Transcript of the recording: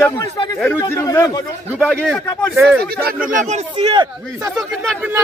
E nou di nou menm, nou pa gen zam nan men nou. Wi. Se son kidnapin.